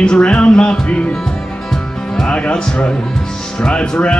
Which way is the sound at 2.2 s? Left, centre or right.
Left.